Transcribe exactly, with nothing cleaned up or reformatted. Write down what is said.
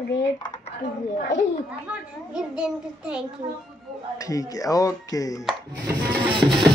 Gift देने के thank you. ठीक है, ओके।